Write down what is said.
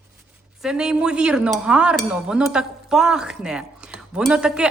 Це неймовірно гарно, воно так пахне, воно таке.